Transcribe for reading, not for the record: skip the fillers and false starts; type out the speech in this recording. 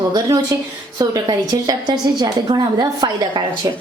વગરનો છે, 100% રિઝલ્ટ આપતા છે, જાતે ઘણા બધા ફાયદાકારક છે.